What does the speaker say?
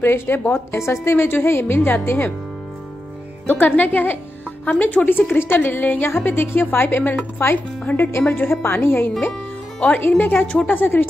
Paste है, बहुत सस्ते में जो है ये मिल जाते हैं। तो करना क्या है, हमने छोटी सी क्रिस्टल ले लें। यहाँ पे देखिए 500 ml जो है पानी है इनमें, और इनमें क्या है छोटा सा क्रिस्टल।